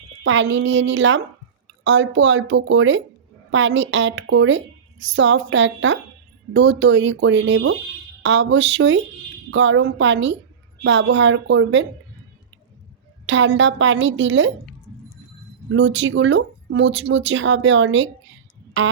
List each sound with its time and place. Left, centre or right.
0.2 s a woman's voice: right
13.2 s a woman's voice: right
15.7 s a woman's voice: right